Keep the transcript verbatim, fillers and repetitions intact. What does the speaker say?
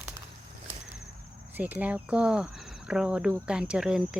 เสร็จแล้วก็รอดูการเจริญเติ